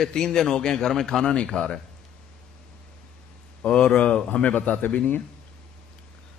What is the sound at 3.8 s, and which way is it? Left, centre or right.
Speech, left.